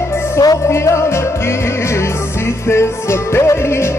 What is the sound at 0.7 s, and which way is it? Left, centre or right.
Music, left.